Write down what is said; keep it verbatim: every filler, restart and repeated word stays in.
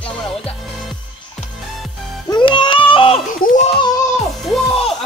Damos la vuelta. ¡Wow! ¡Wow! ¡Wow!